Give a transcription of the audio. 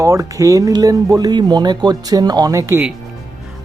খেয়ে নিলেন বলেই মনে করছেন অনেকে।